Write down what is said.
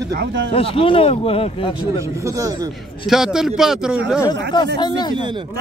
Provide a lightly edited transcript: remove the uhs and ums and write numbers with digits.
شكون هو هكا؟ تعطي ال patron.